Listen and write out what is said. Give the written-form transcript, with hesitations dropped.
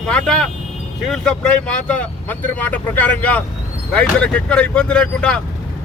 మాట civil supply మంత్రి మాట ప్రకారంగా రైతులకు ఎక్కడ ఇబ్బంది లేకుండా.